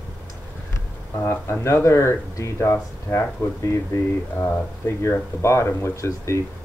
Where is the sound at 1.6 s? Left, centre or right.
Left.